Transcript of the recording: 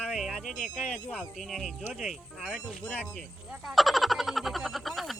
આવે આજે દેખાય, હજુ આવતી નહીં. જો જઈ આવે તો ઊભું રાખજે. લે કાકા, એ કઈ નહીં દેખાતું. કોણ?